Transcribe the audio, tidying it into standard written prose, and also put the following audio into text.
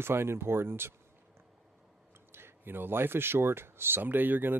Find important. You know, life is short. Someday you're going to